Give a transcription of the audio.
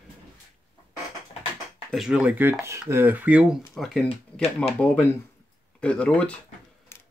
Is really good. The wheel, I can get my bobbin out the road.